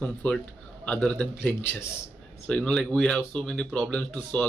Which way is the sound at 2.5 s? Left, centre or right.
Centre.